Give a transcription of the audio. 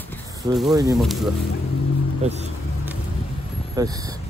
すごい荷物だ。よし。よし。